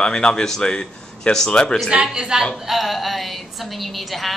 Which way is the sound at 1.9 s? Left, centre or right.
Centre.